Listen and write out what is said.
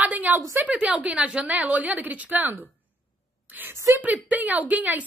Em algo. Sempre tem alguém na janela olhando e criticando. Sempre tem alguém à